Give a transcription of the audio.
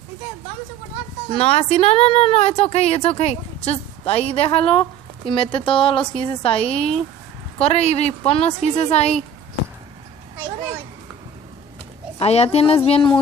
Entonces, vamos a guardar todo. No, así no, no, no, no, it's okay, it's okay. Just ahí déjalo y mete todos los gises ahí. Corre, Ivry, pon los gises ahí. Ahí voy. Allá tienes bien mucho.